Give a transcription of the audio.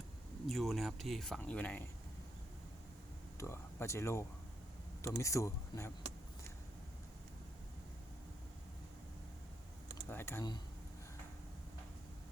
U นะครับที่ฝังอยู่ใน ตัวปาเจโร่ ตัวมิตซูนะครับ รายการ